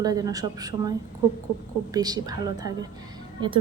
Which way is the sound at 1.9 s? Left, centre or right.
Centre.